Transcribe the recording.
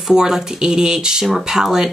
For like the 88 shimmer palette.